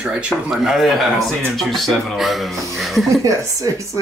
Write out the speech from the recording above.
I chew with my mouth. I've seen him chew 7-Eleven. Yeah, seriously.